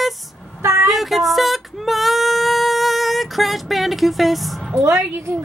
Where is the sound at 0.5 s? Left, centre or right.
Right.